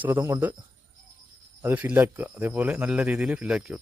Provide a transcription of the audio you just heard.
മിശ്രിതം കൊണ്ട് അത് ഫില്ലാക്കുക. അതേപോലെ നല്ല രീതിയിൽ ഫില്ലാക്കി.